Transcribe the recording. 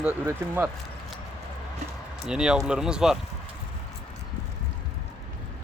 Üretim var. Yeni yavrularımız var.